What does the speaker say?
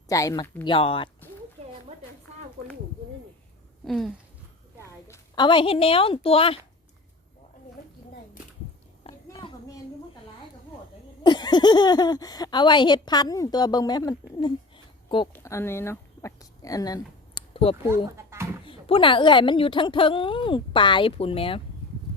ใจหมักหยอด แกเมื่อเดือนเศร้าคนหูอยู่นี่นี่ อืม ได้จ้ะ เอาไว้ให้แนวตัว อันนี้มันกินได้เฮ็ดแนวกับแมนอยู่มันก็หลายกับโหดแต่เฮ็ดแนว เอาไว้เฮ็ดพันธุ์ตัวเบิ่งแม่มันกกอันนี้เนาะบักอันนั้น ถั่วพู ผู้น่ะเอื้อยมันอยู่ทั้งเทิงปลายผุนแหม่